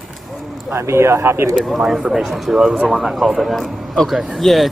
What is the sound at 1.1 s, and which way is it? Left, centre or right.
Speech, right.